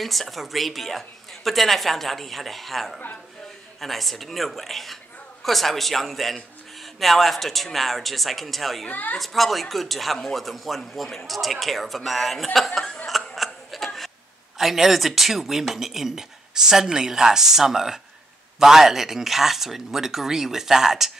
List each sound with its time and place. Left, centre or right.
0.0 s speech: centre
8.8 s a woman's voice: left
9.2 s speech: centre
12.5 s a sound: centre
14.6 s speech: centre